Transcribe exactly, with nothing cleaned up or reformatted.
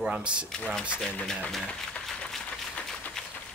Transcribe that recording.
Where I'm where I'm standing at, man.